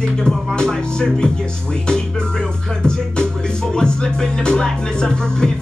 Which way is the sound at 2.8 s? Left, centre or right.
Centre.